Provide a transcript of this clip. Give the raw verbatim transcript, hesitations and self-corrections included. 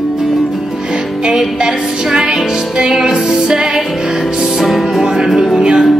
Ain't that a strange thing to say to someone you